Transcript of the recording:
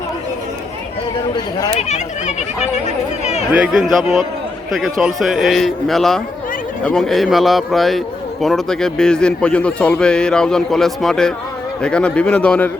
দু একদিন যাবৎ থেকে চলছে এই মেলা এবং এই মেলা প্রায় 15 থেকে 20 দিন পর্যন্ত চলবে এই রাউজান কলেজ মাঠে। এখানে বিভিন্ন ধরনের।